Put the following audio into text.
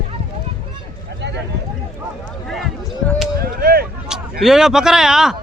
అయ్యో పక్కరాయా.